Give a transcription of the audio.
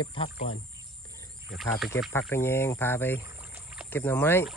ก็บผักก่อน เดี๋ยวพาไปเก็บผักกระแยง พาไปเก็บหน่อไม้